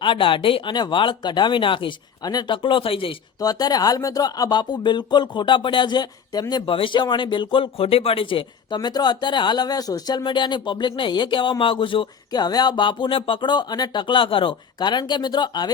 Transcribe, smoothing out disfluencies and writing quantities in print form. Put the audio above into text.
આ દાઢી અને વાળ કઢાવી નાખીશ અને ટકલો થઈ જઈશ. તો અત્યારે હાલ મિત્રો, આ બાપુ બિલકુલ ખોટા પડ્યા છે, તેમની ભવિષ્યવાણી બિલકુલ ખોટી પડી છે. તો મિત્રો, અત્યારે હાલ હવે સોશિયલ મીડિયાની પબ્લિકને એ કહેવા માંગુ છું કે હવે આ બાપુને પકડો અને ટકલા કરો, કારણ કે મિત્રો, આવી